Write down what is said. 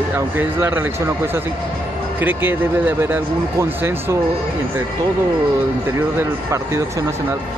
Aunque es la reelección o cosas así, ¿cree que debe de haber algún consenso entre todo el interior del Partido Acción Nacional?